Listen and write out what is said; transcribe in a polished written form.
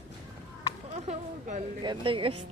Oh, galing. Galing.